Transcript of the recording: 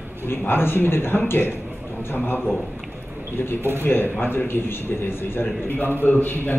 우리 많은 시민들이 함께 동참하고 이렇게 복구에 만전을 기해 주신 데 대해서 이 자리를 이강덕 시장.